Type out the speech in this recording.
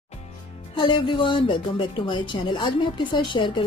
Hello everyone, welcome back to my channel. आज मैं आपके साथ शेयर कर